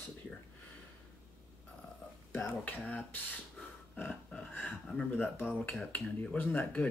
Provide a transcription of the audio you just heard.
Sit here. Bottle caps. I remember that bottle cap candy. It wasn't that good.